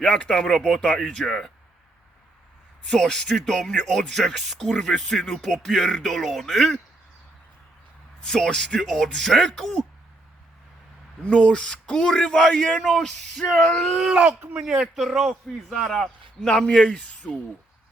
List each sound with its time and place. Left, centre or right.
0.2 s speech: centre
2.9 s speech: centre
8.2 s a man's voice: centre
11.2 s speech: left
14.1 s speech: centre
14.9 s a man's voice: centre
16.8 s speech: left